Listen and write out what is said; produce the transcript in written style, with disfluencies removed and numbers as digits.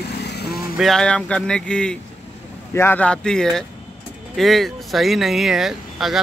व्यायाम करने की याद आती है। ये सही नहीं है। अगर।